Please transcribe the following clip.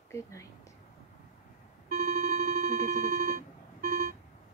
Good night. I guess you get.